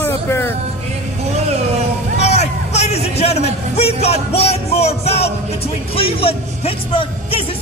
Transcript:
Up there. All right, ladies and gentlemen, we've got one more bout between Cleveland, Pittsburgh. This is